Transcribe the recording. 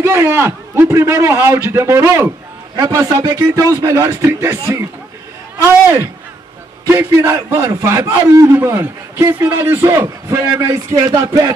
Ganhar o primeiro round, demorou? É pra saber quem tem os melhores 35. Aê! Quem finalizou... Mano, faz barulho, mano. Quem finalizou foi a minha esquerda, pé.